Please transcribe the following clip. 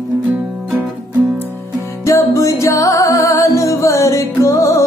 जब जानवर को।